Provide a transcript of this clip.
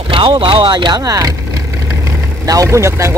Nổ bộ à, giỡn à. Đầu của Nhật đàng.